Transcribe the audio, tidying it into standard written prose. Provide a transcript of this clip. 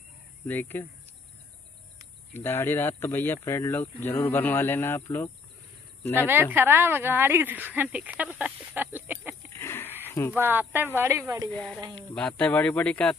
देखिए दाढ़ी रात तो भैया फ्रेंड लोग जरूर बनवा लेना आप लोग, नहीं तबीयत तो खराब, गाड़ी निकल रहा है। बातें बड़ी बड़ी आ रही। बातें बड़ी बड़ी का।